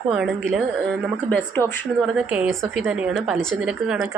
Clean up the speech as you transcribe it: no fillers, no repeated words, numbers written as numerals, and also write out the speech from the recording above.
നോക്കുകയാണെങ്കിൽ നമുക്ക് best option എന്ന് പറയുന്നത് KSFE തന്നെയാണ്. പലിശ നിരക്ക്.